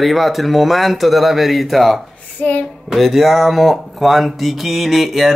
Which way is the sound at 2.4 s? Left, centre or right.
Left.